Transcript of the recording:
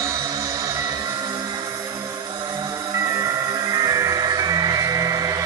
(no speech)